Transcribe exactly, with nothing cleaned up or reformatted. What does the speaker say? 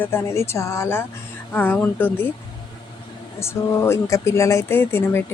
అనేది చాలా ఉంటుంది. సో ఇంకా పిల్లలైతే తినబెట్టి.